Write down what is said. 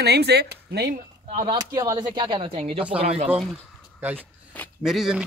नईम से, नईम, रात के हवाले से क्या कहना चाहेंगे जो प्रोग्राम? मेरी जिंदगी।